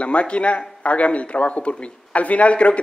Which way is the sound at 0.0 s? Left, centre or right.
Left.